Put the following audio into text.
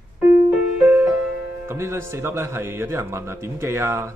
咁呢四粒咧係有啲人問啊點記啊？